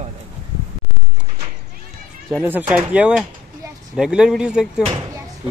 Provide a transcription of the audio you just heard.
Channel subscribe किया हुआ है? रेगुलर वीडियोस देखते हो?